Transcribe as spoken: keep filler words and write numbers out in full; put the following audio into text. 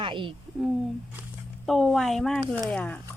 อีก อืม โตไวมากเลยอ่ะ